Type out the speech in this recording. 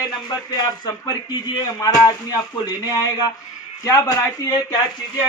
Number पे आप संपर्क कीजिए, हमारा आदमी आपको लेने आएगा। क्या वैरायटी है, क्या चीजें।